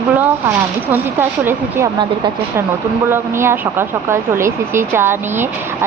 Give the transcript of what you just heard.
Blog. আর আমি সঞ্চিতা চলে এসেছি আপনাদের কাছে একটা নতুন ব্লগ নিয়ে। আর সকাল সকাল চলে এসেছি চা নিয়ে। আর